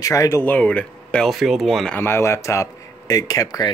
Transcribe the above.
Tried to load Battlefield 1 on my laptop, it kept crashing.